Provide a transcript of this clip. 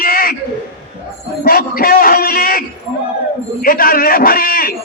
লীগ, পক্ষে আওয়ামী লীগ, এটা রেফারি।